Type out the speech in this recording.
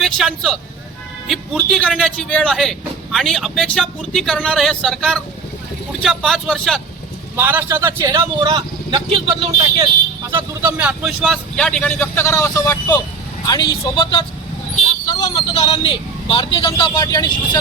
अपेक्षांचं ही पूर्ती करण्याची वेळ आहे आणि अपेक्षा पूर्ती करणारं हे सरकार पुढच्या 5 वर्षात महाराष्ट्राचा चेहरा मोहरा नक्कीच बदलवून टाकेल, असा दुर्दम्य आत्मविश्वास या ठिकाणी व्यक्त करावा असं वाटतो. आणि सोबतच या सर्व मतदारांनी भारतीय जनता पार्टी आणि शिवसेना.